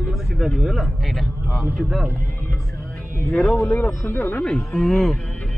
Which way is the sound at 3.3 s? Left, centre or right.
Centre.